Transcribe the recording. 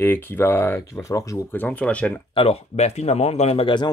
Et qui va falloir que je vous présente sur la chaîne. Alors, ben, finalement, dans les magasins,